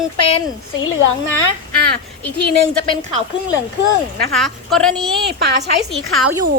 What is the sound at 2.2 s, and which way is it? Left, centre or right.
Speech, left.